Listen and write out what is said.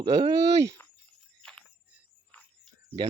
เอ้ย เดี๋ยว